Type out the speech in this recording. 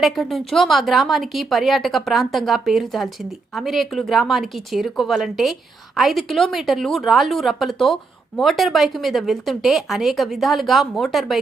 ఎక్కడి నుంచో మా గ్రామానికి పర్యాటక ప్రాంతంగా పేరు దాల్చింది. అమిరేకులు గ్రామానికి చేరుకోవాలంటే 5 కిలోమీటర్లు రాళ్ళు రప్పలతో మోటార్ బైక్ మీద వెళ్తుంటే అనేక విధాలుగా మోటార్ బైక్.